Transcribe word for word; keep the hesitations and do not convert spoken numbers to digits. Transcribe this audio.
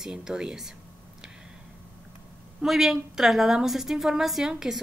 ciento diez. Muy bien, trasladamos esta información que son